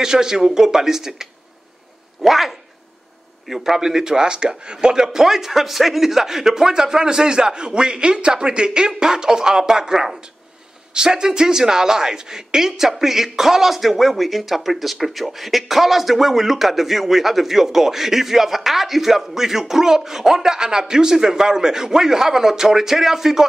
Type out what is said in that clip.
She will go ballistic. Why? You probably need to ask her. But the point I'm saying is that, the point I'm trying to say is that we interpret the impact of our background. Certain things in our lives, interpret, it colors the way we interpret the scripture. It colors the way we look at the view, we have the view of God. If you grew up under an abusive environment where you have an authoritarian figure